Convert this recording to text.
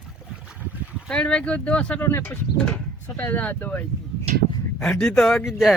3 વાગે દવા છાંટો ને પછી પૂરું છટાઈ જાય દવા. અઢી તો વાગી જ જાય.